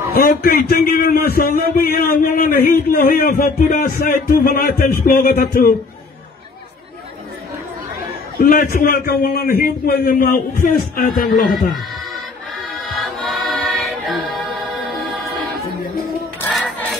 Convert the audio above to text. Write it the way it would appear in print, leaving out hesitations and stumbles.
Okay, thank you very much. So there'll be one heat lo here for put aside tufala items blo olgeta tu. Let's welcome wan heat wetem first item blo olgeta.